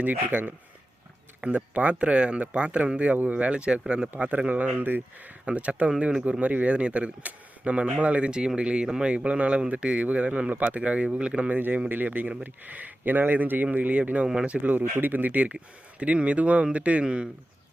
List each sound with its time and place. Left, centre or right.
0.0 s speech: right
4.7 s speech: right
5.5 s speech: right
6.4 s speech: right
10.5 s speech: right
14.6 s speech: right